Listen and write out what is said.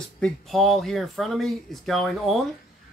This big pile here in front of me is going on.